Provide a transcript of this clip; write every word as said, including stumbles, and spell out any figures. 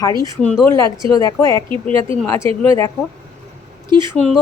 ভারী সুন্দর লাগছিল। দেখো একই প্রজাতির মাছ এগুলো, দেখো কি সুন্দর।